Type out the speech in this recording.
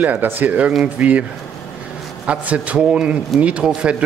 Dass hier irgendwie Aceton, Nitro